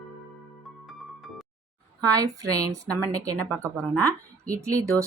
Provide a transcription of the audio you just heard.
Hi friends, நம்ம இன்றைக்கி என்ன பார்க்க போகிறோன்னா இட்லி தோசை.